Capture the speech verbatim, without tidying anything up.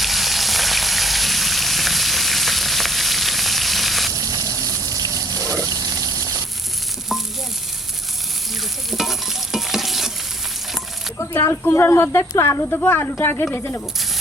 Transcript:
চাল কুমড়োর মধ্যে একটু আলু দেবো, আলুটা আগে ভেজে নেবো।